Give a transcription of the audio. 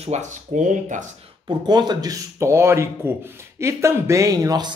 Suas contas, por conta de histórico, e também nós